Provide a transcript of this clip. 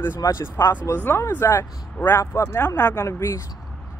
As much as possible. As long as I wrap up. Now, I'm not going to be